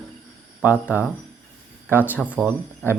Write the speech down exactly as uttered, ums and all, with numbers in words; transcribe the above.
পাতা, কাঁচা ফল।